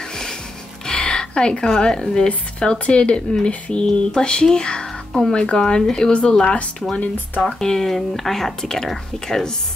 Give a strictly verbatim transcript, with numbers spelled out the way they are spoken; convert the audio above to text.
I got this felted Miffy plushie. Oh my god, it was the last one in stock and I had to get her because